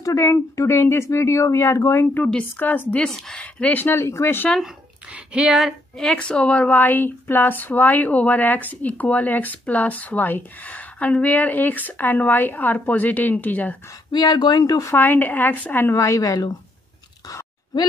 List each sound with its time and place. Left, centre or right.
0.0 s speech: left
2.1 s a woman's voice: centre
3.0 s speech: centre
3.3 s speech: centre; by 4.5 s left
5.1 s speech: centre
5.9 s a woman's voice: centre
14.1 s speech: left
15.0 s a woman's voice: left
15.9 s a woman's voice: left